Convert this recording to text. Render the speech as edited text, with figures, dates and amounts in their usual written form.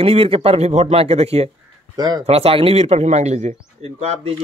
अग्निवीर के पर भी वोट मांग के देखिए, थोड़ा सा अग्निवीर पर भी मांग लीजिए। इनको आप दीजिए।